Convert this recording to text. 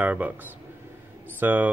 Powerbucks. So